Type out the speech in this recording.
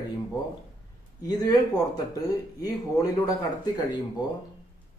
കഴിയുമ്പോൾ ഇതുവേ കോർത്തിട്ട് ഈ ഹോളിലൂടെ കടത്തി കഴിയുമ്പോൾ.